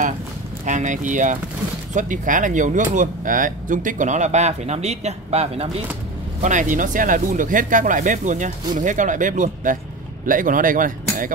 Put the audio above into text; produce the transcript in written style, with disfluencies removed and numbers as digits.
Hàng này thì xuất đi khá là nhiều nước luôn. Đấy, dung tích của nó là 3,5 lít nhá, 3,5 lít. Con này thì nó sẽ là đun được hết các loại bếp luôn nhá, đun được hết các loại bếp luôn. Đây, lẫy của nó đây các bạn này. Đấy, các